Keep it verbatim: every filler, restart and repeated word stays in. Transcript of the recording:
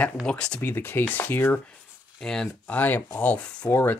That looks to be the case here, and I am all for it.